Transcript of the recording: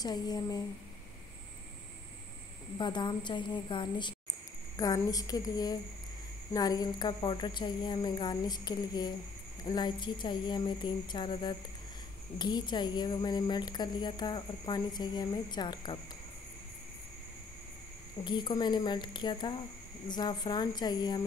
चाहिए हमें, बादाम चाहिए गार्निश के लिए, नारियल का पाउडर चाहिए हमें गार्निश के लिए, इलायची चाहिए हमें 3-4 अदद, घी चाहिए वो मैंने मेल्ट कर लिया था, और पानी चाहिए हमें 4 कप। घी को मैंने मेल्ट किया था। ज़ाफ़रान चाहिए हमें।